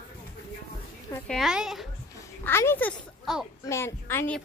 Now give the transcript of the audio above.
Okay, I need to, oh man, I need to